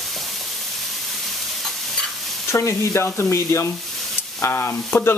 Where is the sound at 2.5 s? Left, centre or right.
Left.